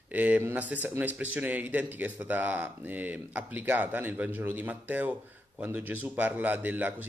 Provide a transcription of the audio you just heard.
Un'espressione identica è stata applicata nel Vangelo di Matteo quando Gesù parla della cosiddetta